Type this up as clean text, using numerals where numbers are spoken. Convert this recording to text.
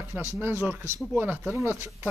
Makinesinin en zor kısmı bu anahtarın.